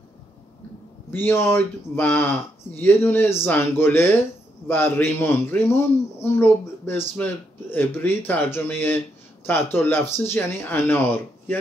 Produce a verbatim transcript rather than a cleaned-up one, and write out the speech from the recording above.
بیاید و یه دونه زنگوله و ریمون. ریمون اون رو به اسم عبری ترجمه تحت لفظش یعنی انار.